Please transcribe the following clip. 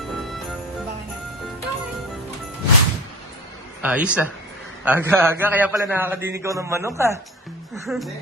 Abangan natin. Ayos ah. Aga-aga, kaya pala nakakadinig ako ng manok ah.